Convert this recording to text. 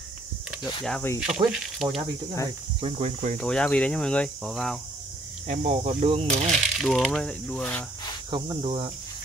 Ướp gia vị. À, quên, bỏ gia vị trước này. Quên. Tô gia vị đấy nha mọi người, bỏ vào. Em bỏ cả đường nữa. Đùa không đấy, lại đùa. Không cần đùa.